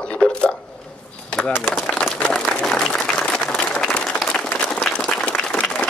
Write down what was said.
Libertà. Bravo.